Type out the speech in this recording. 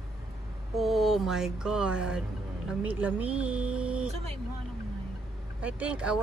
Oh my God. Lami, lami. So may mo anong may? I think I